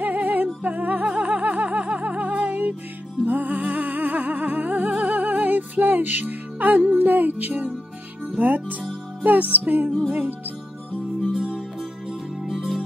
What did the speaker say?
By my flesh and nature, but the Spirit.